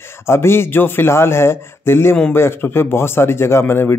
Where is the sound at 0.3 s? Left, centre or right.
Left.